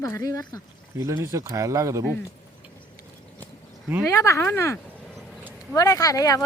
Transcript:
भारी बर का. हिला नुसतं खायला लागत भाऊ. या भाव ना, वडे खायला या.